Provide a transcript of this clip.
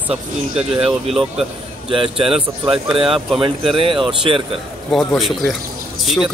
सब इनका जो है वो व्लॉग का जो है चैनल सब्सक्राइब करें आप, कमेंट करें और शेयर करें। बहुत बहुत शुक्रिया। ठीक है।